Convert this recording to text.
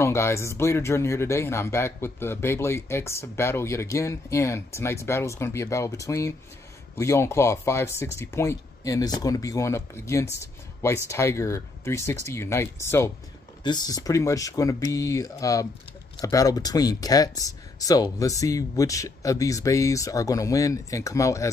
On guys, it's Blader Jordan here today, and I'm back with the Beyblade X battle yet again. And tonight's battle is going to be a battle between LeonClaw 560 point, and is going to be going up against Weiss Tiger 360 Unite. So this is pretty much going to be a battle between cats. So let's see which of these bays are going to win and come out as